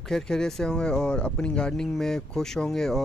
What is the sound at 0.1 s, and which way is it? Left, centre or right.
Speech, centre.